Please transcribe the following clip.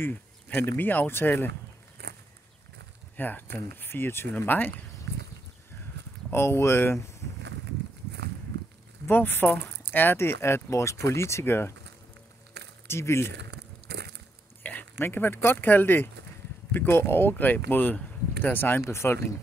Pandemiaftale her den 24. maj. Og hvorfor er det, at vores politikere, de vil, ja, man kan vel godt kalde det, begå overgreb mod deres egen befolkning?